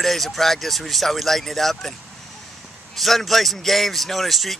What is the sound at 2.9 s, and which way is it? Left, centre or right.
Speech, centre.